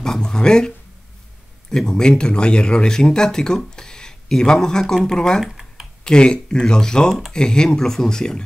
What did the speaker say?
Vamos a ver, de momento no hay errores sintácticos y vamos a comprobar que los dos ejemplos funcionan.